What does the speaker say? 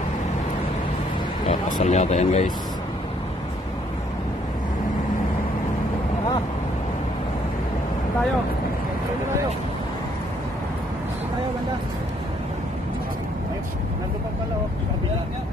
Kakasal yata yan guys. Tayo. Tayo. Tayo, banda. Nandun pa pala oh.